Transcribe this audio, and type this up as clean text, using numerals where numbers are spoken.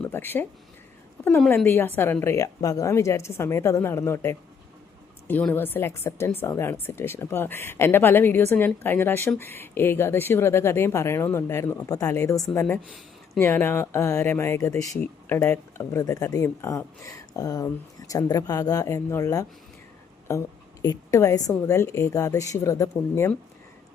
പക്ഷേ അപ്പം നമ്മൾ എന്ത് ചെയ്യുക? സറണ്ടർ ചെയ്യുക. ഭഗവാൻ വിചാരിച്ച സമയത്ത് അത് നടന്നോട്ടെ. യൂണിവേഴ്സൽ അക്സെപ്റ്റൻസ് അതാണ് സിറ്റുവേഷൻ. അപ്പോൾ എന്റെ പല വീഡിയോസും ഞാൻ കഴിഞ്ഞ പ്രാവശ്യം ഏകാദശി വ്രത കഥയും പറയണമെന്നുണ്ടായിരുന്നു. അപ്പോൾ തലേ ദിവസം തന്നെ ഞാൻ ആ രമ ഏകാദശിയുടെ വ്രതകഥയും ആ ചന്ദ്രഭാഗ എന്നുള്ള 8 വയസ്സ് മുതൽ ഏകാദശി വ്രത പുണ്യം.